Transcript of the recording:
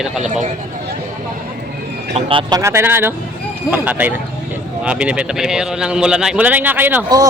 Na kalabaw. Pangkatay na nga, no? Pangkatay na. Yan. Mga binibenta pa ni Hero ng Mulanay. Mulanay nga kayo, no? Oo.